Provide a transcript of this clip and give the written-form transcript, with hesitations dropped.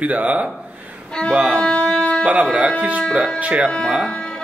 Bir daha. Bam. Bana bırak. Hiç bırak, şey yapma.